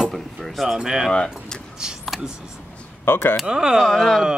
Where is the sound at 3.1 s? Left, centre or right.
Left.